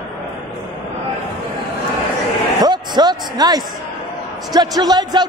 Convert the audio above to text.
Hooks, hooks, nice. Stretch your legs out.